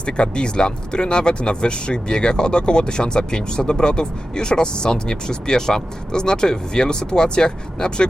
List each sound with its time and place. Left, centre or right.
0.0 s speech: left